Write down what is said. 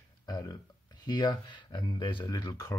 out of here, and there's a little